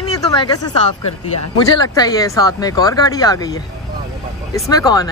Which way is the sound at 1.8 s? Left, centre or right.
Centre.